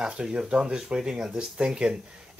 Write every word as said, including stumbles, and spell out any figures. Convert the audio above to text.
After you have done this reading and this thinking.